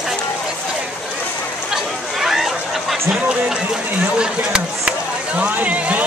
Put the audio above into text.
Gentlemen in the yellow caps, 5 minutes.